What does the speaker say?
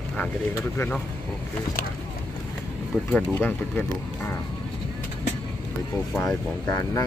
อ่านกันเองนะเพื่อนๆเนาะโอเค เพื่อนๆดูบ้างเพื่อนๆดู ในโปรไฟล์ของการนั่ง